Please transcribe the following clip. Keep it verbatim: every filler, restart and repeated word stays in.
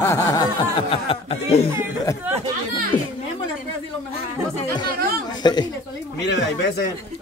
Mire, hay veces.